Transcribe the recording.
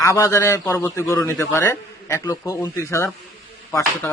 আবার জানে পরবর্তী গরু নিতে পারে। 1,29,500 টাকা।